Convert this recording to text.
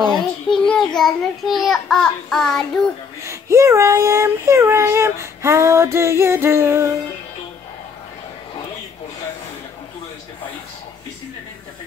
Here I am, here I am, how do you do? Muy importante de la cultura de este país. Visiblemente.